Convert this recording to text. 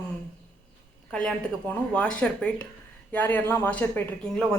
கல்யாணத்துக்கு போகணும். வாஷர்பேட். யார் யாரெல்லாம் வாஷர்பேட் இருக்கீங்களோ.